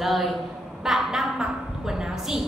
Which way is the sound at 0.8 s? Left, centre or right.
Centre.